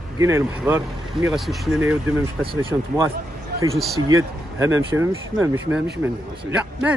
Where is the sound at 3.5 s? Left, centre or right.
Right.